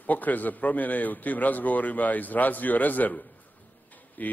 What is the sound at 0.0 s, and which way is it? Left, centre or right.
A man's voice, left.